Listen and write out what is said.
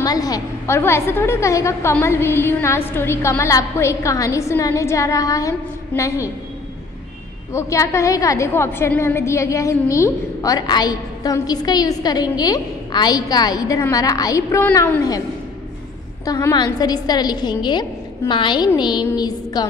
कमल है और वो ऐसे थोड़ी कहेगा Kamal will you now story, कमल आपको एक कहानी सुनाने जा रहा है। नहीं, वो क्या कहेगा, देखो ऑप्शन में हमें दिया गया है मी और आई, तो हम किसका यूज़ करेंगे, आई का। इधर हमारा आई प्रोनाउन है, तो हम आंसर इस तरह लिखेंगे, my name is.